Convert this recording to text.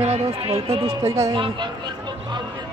मेरा दोस्त बहुत दुष्ट है।